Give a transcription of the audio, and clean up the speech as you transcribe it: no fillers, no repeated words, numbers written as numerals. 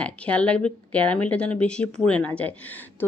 হ্যাঁ, খেয়াল রাখবে ক্যারামেলটা যেন বেশি পুড়ে না যায়। তো।